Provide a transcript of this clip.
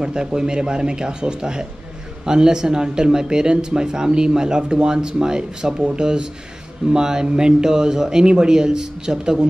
पड़ता है कोई मेरे बारे में क्या सोचता है, unless and until my parents, my family, my loved ones, my supporters, my mentors or anybody else, जब तक।